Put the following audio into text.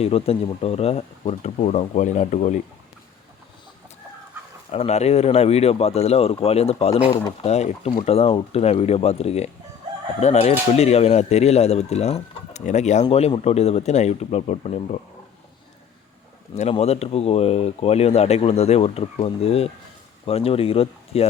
25 முட்டை வர ஒரு ட்ரிப்பு விடும் கோழி, நாட்டுக்கோழி. ஆனால் நிறைய பேர் நான் வீடியோ பார்த்ததில் ஒரு கோழி வந்து 11 முட்டை 8 முட்டை தான் விட்டு நான் வீடியோ பார்த்துருக்கேன். அப்படி தான் நிறைய பேர் சொல்லியிருக்காங்க. எனக்கு தெரியலை அதை பற்றிலாம். எனக்கு என் கோழி முட்டை விட்டதை பற்றி நான் யூடியூப்பில் அப்லோட் பண்ணி ப்ரோ. ஏன்னா மொதல் ட்ரிப்பு கோழி வந்து அடை குழுந்ததே ஒரு ட்ரிப்பு வந்து குறைஞ்ச ஒரு 26.